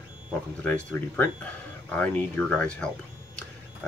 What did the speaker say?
Welcome to today's 3D print. I need your guys' help.